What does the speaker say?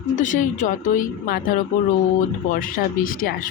কিন্তু সেই যতই মাথার ওপর রোদ, বর্ষা, বৃষ্টি আসুক।